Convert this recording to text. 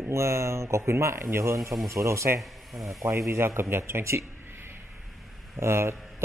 Cũng có khuyến mại nhiều hơn cho một số đầu xe, quay video cập nhật cho anh chị.